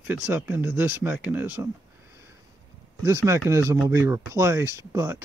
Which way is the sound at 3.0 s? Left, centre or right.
Centre.